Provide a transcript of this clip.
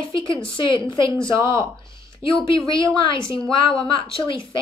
Significant certain things are. You'll be realizing, wow, I'm actually